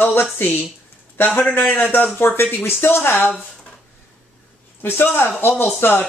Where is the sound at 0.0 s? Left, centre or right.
Left.